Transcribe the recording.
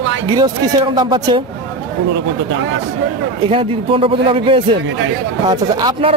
গৃহস্থ কি সেরকম দাম পাচ্ছে? 15 পর্যন্ত দাম পাচ্ছে। এখানে 15 পর্যন্ত আপনি পেয়েছেন। আচ্ছা আচ্ছা, আপনার।